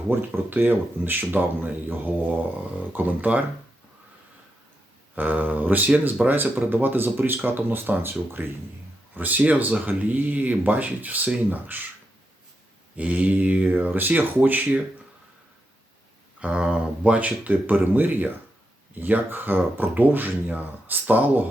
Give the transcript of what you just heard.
Говорить про те, от нещодавно його коментар. Росія не збирається передавати Запорізьку атомну станцію Україні. Росія взагалі бачить все інакше. І Росія хоче бачити перемир'я як продовження сталого.